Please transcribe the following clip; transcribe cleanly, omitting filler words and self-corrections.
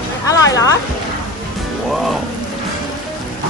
อร่อยเหรอ ว้าว